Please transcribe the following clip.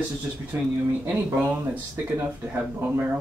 This is just between you and me. Any bone that's thick enough to have bone marrow.